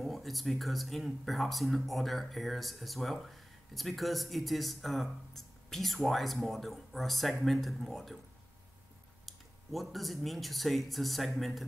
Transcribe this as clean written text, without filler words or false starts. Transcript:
It's because perhaps in other areas as well, it's because it is a piecewise model or a segmented model. What does it mean to say it's a segmented